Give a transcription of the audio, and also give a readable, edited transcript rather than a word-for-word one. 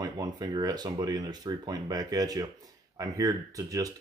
Point one finger at somebody and there's three pointing back at you. I'm here to just